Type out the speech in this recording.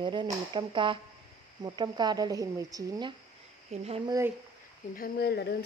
Đơn này 100k. 100k đây là hình 19 nhá. Hình 20. Hình 20 là đơn.